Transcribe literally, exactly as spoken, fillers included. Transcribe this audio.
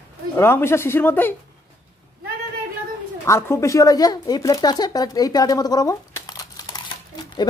রং মিশা শিশির মধ্যেই। আর খুব বেশি হলে যে এই প্লেটটা আছে, এই প্লেটের মতো করাবো। এই।